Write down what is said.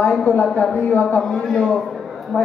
Michael acá arriba, Camilo.